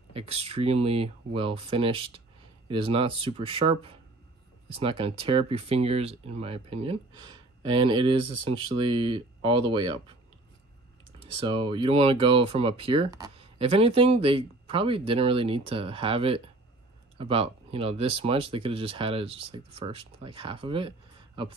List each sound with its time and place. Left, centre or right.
0.1 s speech: centre
11.3 s speech: centre